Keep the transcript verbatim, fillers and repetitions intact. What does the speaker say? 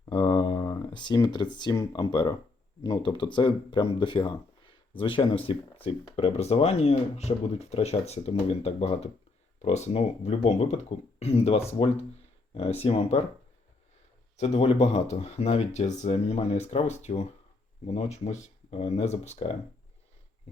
сім тридцять сім ампера. Ну, тобто це прям дофіга. Звичайно, всі ці преобразування ще будуть втрачатися, тому він так багато просить. Ну, в будь-якому випадку двадцять вольт, сім ампер — це доволі багато. Навіть з мінімальною яскравістю воно чомусь не запускає.